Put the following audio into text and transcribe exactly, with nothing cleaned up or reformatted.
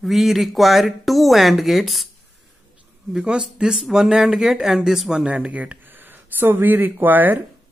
We require two AND gates because this one AND gate and this one AND gate. So we require.